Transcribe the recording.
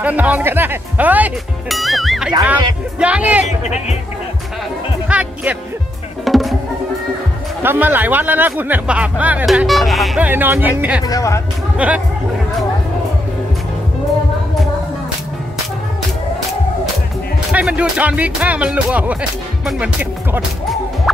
นอนก็ได้เฮ้ย ยังอีก น่าเกลียด ทำมาหลายวัดแล้วนะคุณเนี่ยบาปมากเลยนะ ไอ้นอนยิงเนี่ย ไม่ใช่วัด ให้มันดูจอห์นวิกมากมันรัวเว้ยมันเหมือนเก็บกด